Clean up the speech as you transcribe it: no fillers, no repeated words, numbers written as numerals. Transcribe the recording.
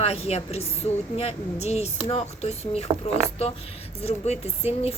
Магія присутня, дійсно, хтось міг просто зробити сильний.